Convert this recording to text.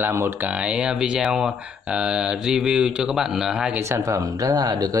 Là một cái video review cho các bạn hai cái sản phẩm rất là được.